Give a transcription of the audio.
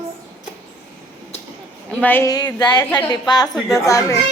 बाई जायसाठी पास सुद्धा चालू आहे.